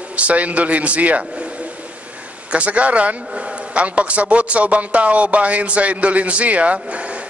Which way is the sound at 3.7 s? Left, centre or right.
Right.